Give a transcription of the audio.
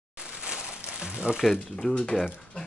Okay, do it again.